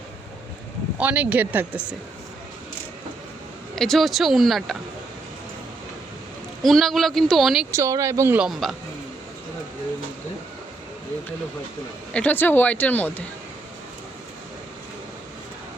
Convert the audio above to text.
অনেক ঘের থাকতেছে। এটা হচ্ছে উন্নাটা, উন্নাগুলো কিন্তু অনেক চওড়া এবং লম্বা। এটা হচ্ছে হোয়াইটের মধ্যে।